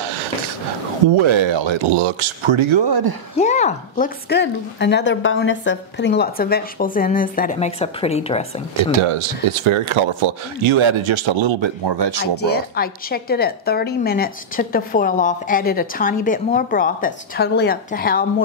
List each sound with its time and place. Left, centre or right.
1.1 s speech: right
3.3 s a woman's voice: centre
9.7 s speech: right
12.4 s a woman's voice: centre